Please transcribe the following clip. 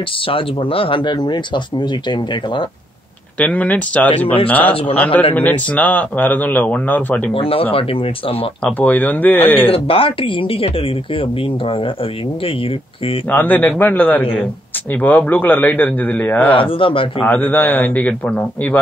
Charge பண்ணா 100 minutes of music time கேட்கலாம். 10 minutes charge பண்ணா 100 மினிட்ஸ்னா வேற எதுவும் இல்ல, 1 hour 40 minutes. 1 hour 40 minutes. ஆமா. அப்போ இது வந்து இதுல பேட்டரி இண்டிகேட்டர் இருக்கு அப்படின்றாங்க. அது எங்க இருக்கு? அந்த நெக் பேண்ட்ல தான் இருக்கு. இப்போ blue colour light எரிஞ்சது இல்லையா, அதுதான் பேட்டரி, அதுதான் இண்டிகேட் பண்ணும். இப்போ.